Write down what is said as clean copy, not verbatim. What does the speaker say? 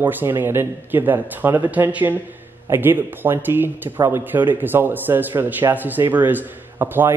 More sanding, I didn't give that a ton of attention. I gave it plenty to probably coat it because all it says for the ChassisSaver is apply